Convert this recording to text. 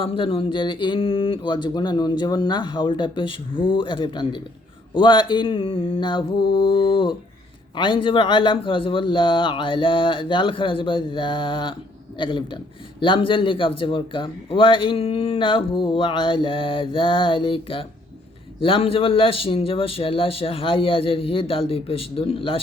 হামজা নুন জের ইন, ওয়াজিব গুনা নুন জবর না, হাউলটা পেশ হু, এক টান দিবে। ওয়া ইন্নাহু, আইন জবর আলাম খারা জবর লা, আলা, জাল খারা জবর যা, এক টান, লাম জের লি, কাফ জবর কা, ওয়া ইন্নাহু আলা যালিকা, লাম জবর লা, শিন জবর শা, লা শা, হা ইয়া জের হি, দাল দুই পেশ দুন লা।